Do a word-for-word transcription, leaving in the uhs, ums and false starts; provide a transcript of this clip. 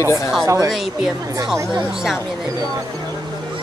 草的那一边，草的下面那边。